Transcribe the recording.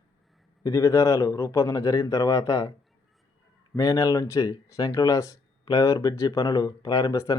విధి విధానాలు రూపొందన జరిగిన తర్వాత మే నెల నుంచి శంకరవిలాస్ ఫ్లైఓవర్ బ్రిడ్జి పనులు ప్రారంభిస్తారని.